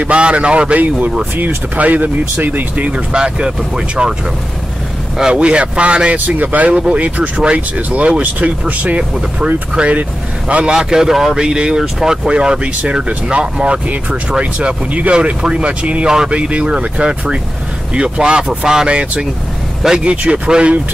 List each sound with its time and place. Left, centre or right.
0.0 s speech: right
1.3 s speech: right; by 4.1 s centre
5.1 s speech: centre
5.4 s speech: right
6.1 s speech: right
10.5 s a man's voice: centre
11.4 s speech: centre